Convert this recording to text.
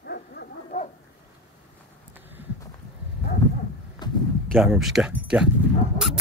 Gel babuş, gel gel.